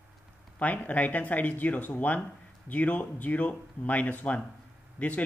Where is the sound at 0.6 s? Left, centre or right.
Left.